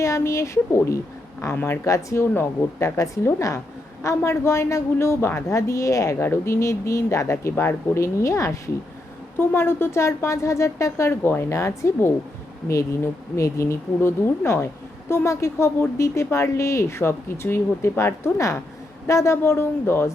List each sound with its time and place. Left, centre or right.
0.0 s a woman's voice: left
1.8 s a woman's voice: left
2.3 s a woman's voice: left
9.4 s a woman's voice: left
11.2 s a woman's voice: left
13.3 s a woman's voice: left